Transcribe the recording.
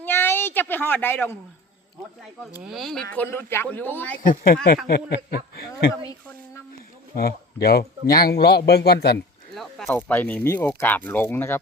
ไงจะไปหอดใดดอง มีคนรู้จักอยู่ มีคนนำ เออเดี๋ยวย่างเลาะเบิ้งก่อนสันเข้าไปนี่มีโอกาสหลงนะครับ